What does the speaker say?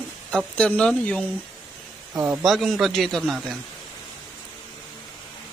After nun, yung bagong radiator natin.